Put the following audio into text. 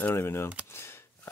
I don't even know.